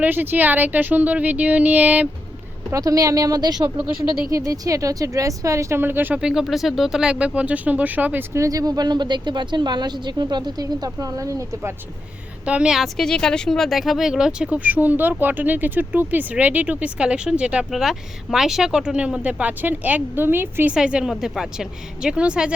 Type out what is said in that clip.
এসেছি আর একটা সুন্দর ভিডিও নিয়ে। প্রথমে আমি আমাদের শপ লোকেশনটা দেখিয়ে দিচ্ছি। এটা হচ্ছে dress fire eastern Mallika shopping কমপ্লেক্সের দোতলা 1/50 নম্বর শপ। স্ক্রিনে যে মোবাইল নম্বর দেখতে পাচ্ছেন, বাংলাদেশের যে কোনো প্রান্ত থেকে কিন্তু আপনারা অনলাইনে নিতে পারছেন। তো আমি আজকে যে কালেকশনগুলো দেখাবো, এগুলো হচ্ছে খুব সুন্দর কটনের কিছু two piece, ready two piece collection, যেটা আপনারা মাইশা কটনের মধ্যে পাচ্ছেন, একদমই ফ্রি সাইজের মধ্যে পাচ্ছেন, যে কোনো সাইজে।